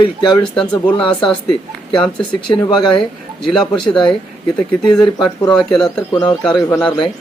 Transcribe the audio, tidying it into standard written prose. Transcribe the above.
त्यावेळेस त्यांचं बोलणं असं असते की आमचं शिक्षण विभाग आहे, जिल्हा परिषद आहे, इथं कितीही जरी पाठपुरावा केला तर कोणावर कारवाई होणार नाही.